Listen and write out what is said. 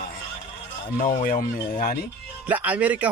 ነው ያው ያኒ። لا، አሜሪካ።